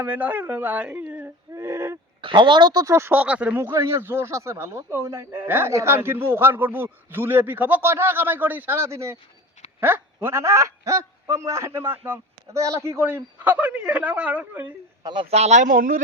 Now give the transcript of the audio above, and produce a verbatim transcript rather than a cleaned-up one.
খাওয়ারও তো তোর শখ আছে রে, মুখে নিয়ে জোশ আছে ভালো। হ্যাঁ, এখান কিনবো ওখান করবো, জুলেপি খাবো, কয় টাকা কামাই করি সারাদিনে? হ্যাঁ হ্যাঁ, এলা কি করিম? শালা জ্বালায় মনু।